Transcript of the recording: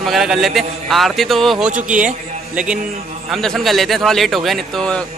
वगैरह कर लेते हैं। आरती तो हो चुकी है लेकिन हम दर्शन कर लेते हैं, थोड़ा लेट हो गया, नहीं तो।